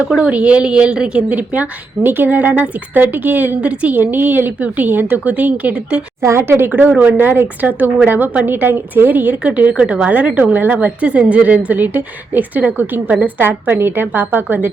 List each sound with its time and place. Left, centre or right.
0.2 s a woman's voice: centre
6.2 s a woman's voice: right
6.7 s a woman's voice: right